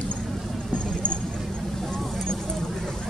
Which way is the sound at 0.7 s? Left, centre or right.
Left.